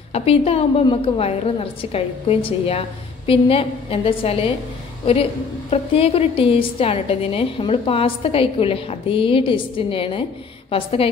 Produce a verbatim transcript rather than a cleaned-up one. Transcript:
അപ്പോൾ ഇതാവുമ്പോൾ നമുക്ക് വയറ് നിറച്ച് കഴിക്കുകയും ചെയ്യാം. പിന്നെ എന്താ വെച്ചാൽ ഒരു പ്രത്യേക ഒരു ടേസ്റ്റാണ് കേട്ടോ ഇതിന്. നമ്മൾ പാസ്ത കഴിക്കൂലേ, അതേ ടേസ്റ്റ് തന്നെയാണ് പാസ്ത.